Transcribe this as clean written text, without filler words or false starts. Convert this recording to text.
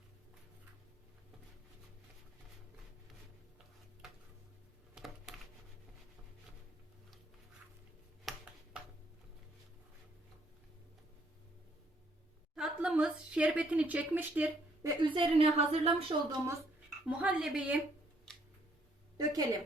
Tatlımız şerbetini çekmiştir ve üzerine hazırlamış olduğumuz muhallebiyi dökelim.